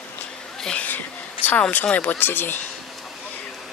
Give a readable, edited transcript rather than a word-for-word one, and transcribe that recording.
네, 산 엄청나게 멋지지.